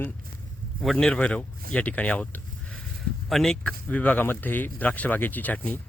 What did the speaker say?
वडनेर भैरव या ठिकाणी आहोत. अनेक विभागामध्ये द्राक्षबागेची छाटणी.